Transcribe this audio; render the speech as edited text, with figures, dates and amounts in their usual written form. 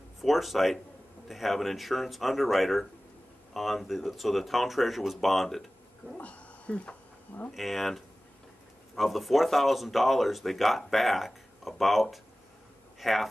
Foresight to have an insurance underwriter on the, so the town treasurer was bonded. And of the $4,000, they got back about half.